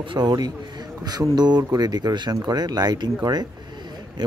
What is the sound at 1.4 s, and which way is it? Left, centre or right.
Speech, right.